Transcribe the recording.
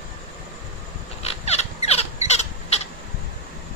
(no speech)